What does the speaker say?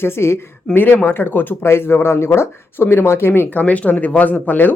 చేసి మీరే మాట్లాడుకోవచ్చు ప్రైస్ వివరాలని కూడా. సో మీరు మాకేమి కమిషన్ అనేది ఇవ్వాల్సిన పని లేదు.